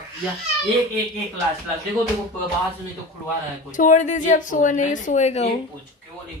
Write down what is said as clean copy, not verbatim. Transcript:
या एक एक एक लास्ट लास्ट देखो देखो बाहर से नहीं तो खुलवा रहा है कोई। छोड़ दीजिए, अब सोने सोएगा वो। एक पोच, केवल एक।